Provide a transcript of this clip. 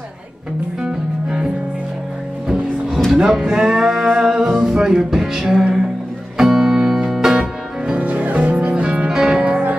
Holding up now for your picture.